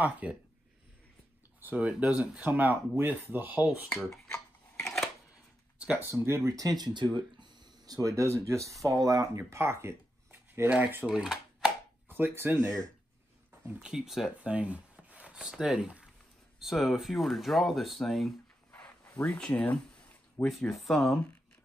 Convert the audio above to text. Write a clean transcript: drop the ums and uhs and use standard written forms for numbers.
Pocket, so it doesn't come out with the holster. It's got some good retention to it, so it doesn't just fall out in your pocket. It actually clicks in there and keeps that thing steady. So if you were to draw this thing, reach in with your thumb.